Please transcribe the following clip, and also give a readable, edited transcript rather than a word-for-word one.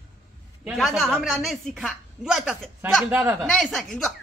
ज्यादा हमरा नहीं सिखा, जो एतऽ से। साइकिल दादा। नहीं साइकिल जो।